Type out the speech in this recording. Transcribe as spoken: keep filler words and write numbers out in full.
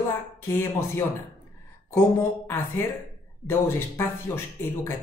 Que emociona. Cómo hacer de los espacios educativos.